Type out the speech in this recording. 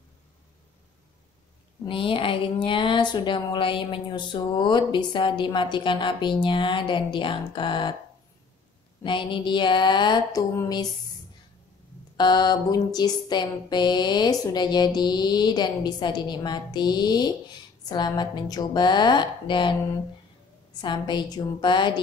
Ini airnya sudah mulai menyusut, bisa dimatikan apinya dan diangkat. Nah, ini dia tumis buncis tempe sudah jadi dan bisa dinikmati. Selamat mencoba dan sampai jumpa di